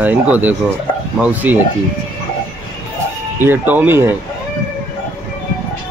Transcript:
इनको देखो, मौसी है थी। ये टॉमी है।